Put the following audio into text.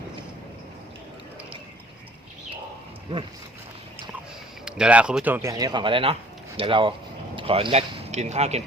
เดี๋ยวลาคุณผู้ชมเพียงนี้ก่อนก็ได้เนาะเดี๋ยวเราขออนุญาตกินข้าวกิน